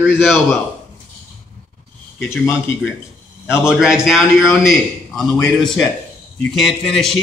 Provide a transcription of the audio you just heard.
His elbow. Get your monkey grips. Elbow drags down to your own knee on the way to his hip. If you can't finish